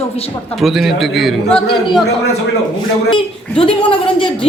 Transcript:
Office করতাম। প্রতিনিয়ত কি এরকম? প্রতিনিয়ত। যদি মনে করেন যে।